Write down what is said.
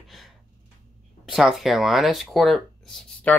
South Carolina's starting.